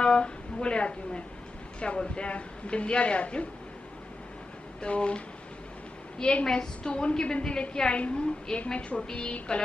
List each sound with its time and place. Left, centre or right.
0.0 s a sound: left
1.8 s a woman's voice: left
4.8 s a woman's voice: left